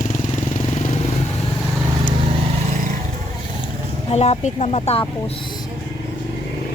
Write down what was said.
Malapit na matapos.